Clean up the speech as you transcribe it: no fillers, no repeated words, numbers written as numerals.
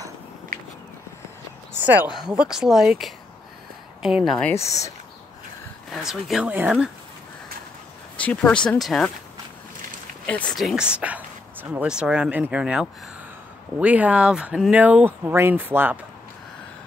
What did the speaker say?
So, looks like a nice, as we go in, two-person tent. It stinks. So I'm really sorry I'm in here now. We have no rain flap.